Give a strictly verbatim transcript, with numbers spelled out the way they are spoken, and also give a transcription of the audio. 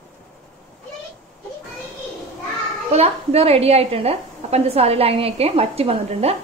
അപ്പോൾ ഇത് റെഡി ആയിട്ടുണ്ട്. പഞ്ചസാര ലായനിയൊക്കെ വറ്റി വന്നിട്ടുണ്ട്.